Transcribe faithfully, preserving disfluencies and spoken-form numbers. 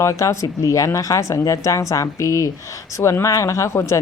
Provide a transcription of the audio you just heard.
ร้อยเก้าสิบ เหรียญนะคะ สัญญาจ้าง สาม ปี ส่วนมากนะคะ คนจะ